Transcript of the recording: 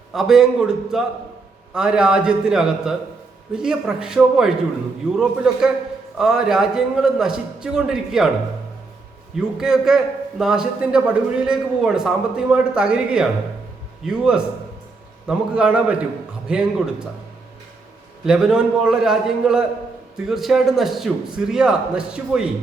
അഭയം കൊടുത്ത ആ രാജ്യത്തിനകത്ത് വലിയ പ്രക്ഷോഭം അഴിച്ചുവിടുന്നു. യൂറോപ്പിലൊക്കെ ആ രാജ്യങ്ങൾ നശിച്ചുകൊണ്ടിരിക്കുകയാണ്. UK ഒക്കെ നാശത്തിന്റെ പടുകുഴിയിലേക്ക് പോവുകയാണ്, സാമ്പത്തികമായിട്ട് തകരുകയാണ്. US നമുക്ക് കാണാൻ പറ്റും അഭയം കൊടുത്ത ലെബനോൻ പോലുള്ള രാജ്യങ്ങൾ തീർച്ചയായിട്ടും നശിച്ചു. സിറിയ നശിച്ചുപോയി.